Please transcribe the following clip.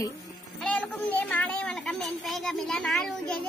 அனைவருக்கும் மாலை வணக்கம். என் பெயர் கபிலா. நான்.